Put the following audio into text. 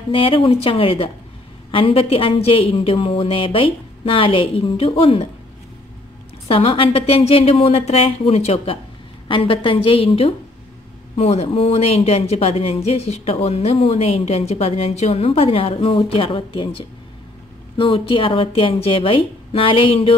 നേരെ ഗുണിച്ചങ്ങ് എഴുതുക. 55 into 3 by 4 into 1 സമം 55 ഇൻറ്റു 3 എത്ര? ഗുണിച്ച് നോക്കുക. 55 into 3, 3 into 5 15, ശിഷ്ടം 1, 3 into 5 15, 1 16, 165. 165 by 4 into